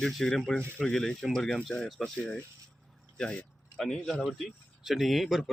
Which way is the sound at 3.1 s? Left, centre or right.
Centre.